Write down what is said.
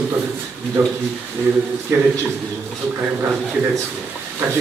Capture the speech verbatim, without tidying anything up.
To widoki z Kielecczyzny, że to są krajobrazy kieleckie. Także